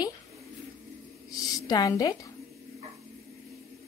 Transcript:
Standard.